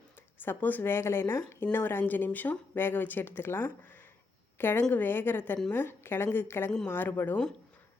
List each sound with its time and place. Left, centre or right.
0.4 s a woman's voice: left